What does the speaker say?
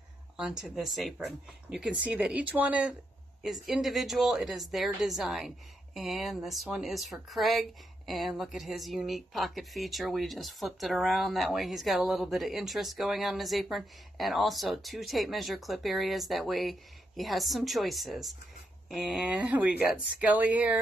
onto this apron. You can see that each one is individual. It is their design. And this one is for Craig. And look at his unique pocket feature. We just flipped it around. That way he's got a little bit of interest going on in his apron. And also two tape measure clip areas. That way he has some choices. And we got Scully here.